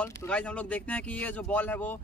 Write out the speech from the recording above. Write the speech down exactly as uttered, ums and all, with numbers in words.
तो गाइस हम लोग देखते हैं कि ये जो बॉल है वो।